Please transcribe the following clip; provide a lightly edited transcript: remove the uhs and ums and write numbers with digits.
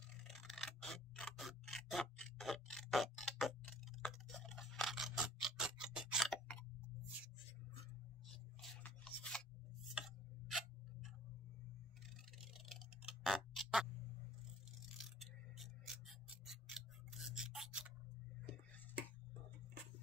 (no speech)